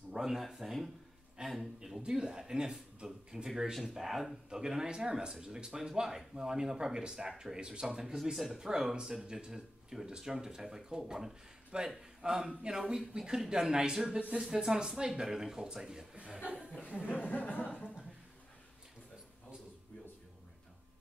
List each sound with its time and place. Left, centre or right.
0.2 s speech: centre
2.0 s a man's voice: centre
4.5 s a man's voice: centre
11.7 s a man's voice: right
16.3 s chuckle: right
17.2 s a sound: left